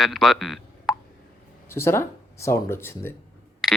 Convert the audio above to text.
End button. చూసారా, sound వచ్చింది.